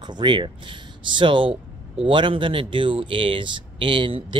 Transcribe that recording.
Career. So what I'm going to do is in